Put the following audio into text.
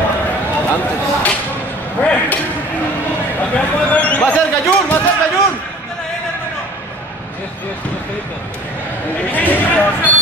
Antes. Más cerca, Jun, más cerca, Jun.